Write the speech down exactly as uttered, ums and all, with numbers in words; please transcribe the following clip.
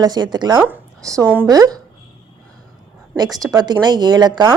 சேர்த்துக்கலாம். சோம்பு, நெக்ஸ்ட்டு பார்த்திங்கன்னா ஏலக்காய்.